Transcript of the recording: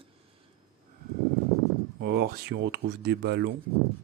On va voir si on retrouve des ballons.